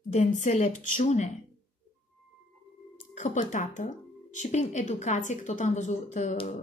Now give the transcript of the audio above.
De înțelepciune căpătată și prin educație, că tot am văzut.